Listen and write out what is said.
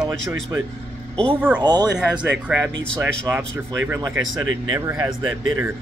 Solid choice, but overall it has that crab meat slash lobster flavor, and like I said, it never has that bitter.